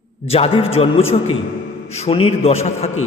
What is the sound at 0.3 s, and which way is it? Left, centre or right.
A man's voice, left.